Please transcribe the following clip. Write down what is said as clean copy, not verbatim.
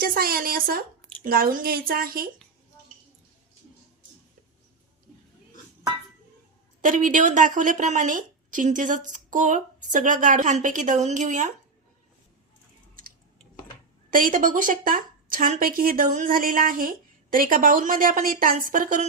साहाय्याने असं गाळून घ्यायचं आहे. तर व्हिडिओ दाखवल्याप्रमाणे चिंचेचा कोळ सगळं गाळून छानपैकी दळून घेऊया. तर इथं बघू शकता छानपैकी हे दळून झालेलं आहे. तर एका बाउलमध्ये आपण हे ट्रान्सफर करून.